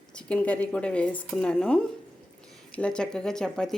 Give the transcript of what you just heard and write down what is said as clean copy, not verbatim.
Chicken curry కూడా వేసుకున్నాను. ఇలా చక్కగా చపాతీ.